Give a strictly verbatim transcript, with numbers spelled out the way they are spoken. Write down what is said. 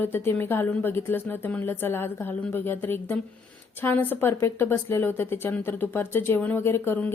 होतं, ते मी घालून बघितलंच नव्हतं. म्हणलं चला आज घालून बघूया, तर एकदम छान असं परफेक्ट बसलेलं होतं. त्याच्यानंतर दुपारचं जेवण वगैरे करून.